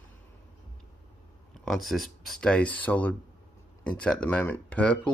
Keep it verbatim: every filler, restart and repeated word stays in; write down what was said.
Once this stays solid, it's at the moment purple.